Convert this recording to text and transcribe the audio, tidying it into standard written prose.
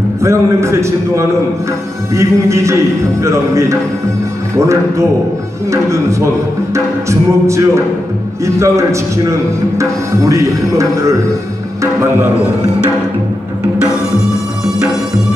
화약 냄새 진동하는 미군기지 담벼락 밑 오늘도 흙 묻은 손 주먹 쥐어 이 땅을 지키는 우리 할멈들을 만나러.